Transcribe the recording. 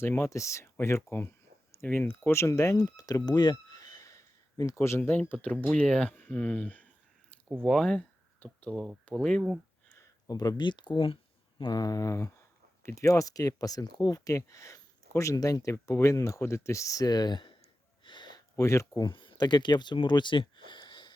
Займатися огірком. Він кожен день потребує уваги, тобто поливу, обробітку, підв'язки, пасинковки. Кожен день ти повинен знаходитись в огірку. Так як я в цьому році.